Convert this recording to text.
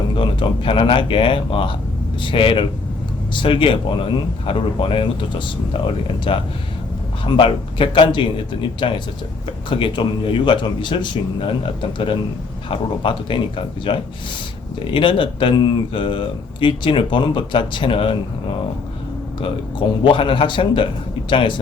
정도는 좀 편안하게 뭐 새해를 설계해 보는 하루를 보내는 것도 좋습니다. 이제 한 발 객관적인 어떤 입장에서 크게 좀 여유가 좀 있을 수 있는 어떤 그런 하루로 봐도 되니까, 그죠? 이제 이런 어떤 그 일진을 보는 법 자체는 그 공부하는 학생들 입장에서.